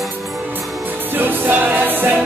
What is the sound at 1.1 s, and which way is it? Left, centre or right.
Music, right.